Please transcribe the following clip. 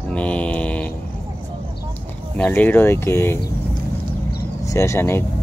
Me alegro de que se hayan